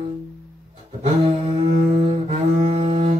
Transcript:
(no speech)